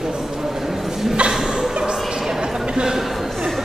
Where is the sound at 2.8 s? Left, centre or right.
Centre.